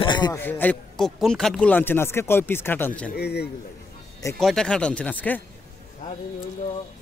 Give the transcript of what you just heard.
এই কোন খাটগুলো আনছেন আজকে? কয় পিস খাট আনছেন? এই কয়টা খাট আনছেন আজকে?